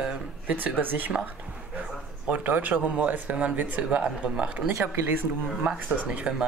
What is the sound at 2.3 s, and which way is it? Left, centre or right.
Speech, right.